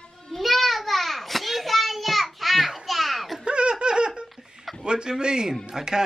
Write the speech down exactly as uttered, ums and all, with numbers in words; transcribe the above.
No, you can look at them. What do you mean? I can't.